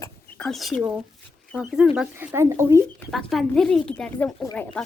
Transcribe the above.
Kaçıyor. Bakın bak ben oy bak ben nereye gidersem oraya bak.